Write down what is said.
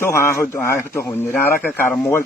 তো হ্যাঁ, হয়তো হইনি, আঁরা কার মোবাইল।